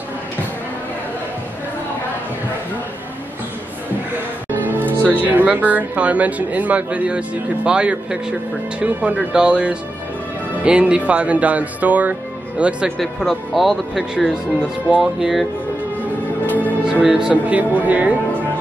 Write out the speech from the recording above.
So you remember how I mentioned in my videos you could buy your picture for $200 in the Five and Dime store. It looks like they put up all the pictures in this wall here. So we have some people here.